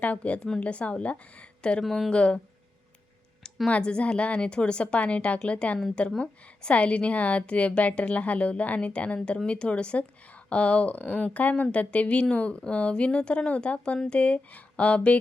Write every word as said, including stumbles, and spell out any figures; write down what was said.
टाकूयात म्हटलं सावला. तर मग माझं झालं आणि थोडंसं पाणी टाकलं. त्यानंतर मग सायलीने हा ते बॅटरला हलवलं आणि त्यानंतर मी थोडंसं काय म्हणतात ते विनो विनो तर नव्हता पण ते बेक.